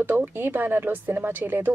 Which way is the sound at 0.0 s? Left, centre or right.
Right.